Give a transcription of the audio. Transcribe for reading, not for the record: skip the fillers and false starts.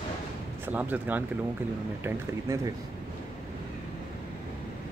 सैलाब ज़दगान के लोगों के लिए उन्होंने टेंट ख़रीदने थे।